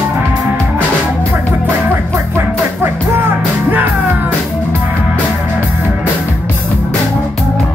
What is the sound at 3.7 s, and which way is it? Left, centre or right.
Music, right.